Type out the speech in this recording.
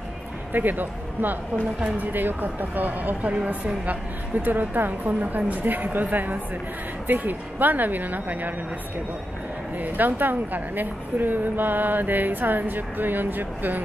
だけど、まあこんな感じで良かったかは分かりませんが、メトロタウンこんな感じでございます。ぜひバーナビーの中にあるんですけど、ダウンタウンからね、車で30分40分。